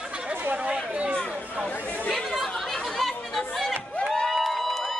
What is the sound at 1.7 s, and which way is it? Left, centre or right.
Chatter, left.